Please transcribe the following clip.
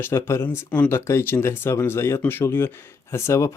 Paranız 10 dakika içinde hesabınıza yatmış oluyor. Hesaba